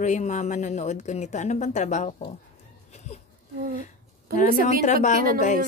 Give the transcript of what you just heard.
Yung mga manonood ko nito, ano bang trabaho ko? Marami akong Ano sabihin pag tinanong trabaho, guys.